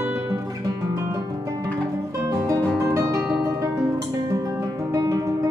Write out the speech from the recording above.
(no speech)